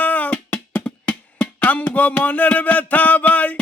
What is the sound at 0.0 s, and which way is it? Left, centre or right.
Music, left.